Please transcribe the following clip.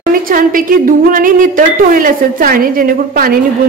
मी छानपैकी धुवून आणि नितळ ठेवलेलं असेल चाळणी, जेणेकरून पाणी निघून.